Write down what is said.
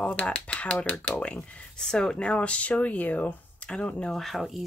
All that powder going. So now I'll show you, I don't know how easy.